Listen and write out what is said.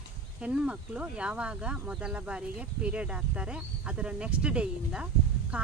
ಹೆಣ್ಮಕ್ಳು ಯಾವಾಗ ಮೊದಲ ಬಾರಿಗೆ ಪೀರಿಯಡ್ ಆಗ್ತಾರೆ, ಅದರ ನೆಕ್ಸ್ಟ್ ಡೇಯಿಂದ.